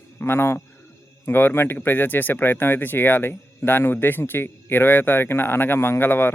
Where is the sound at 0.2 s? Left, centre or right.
Left.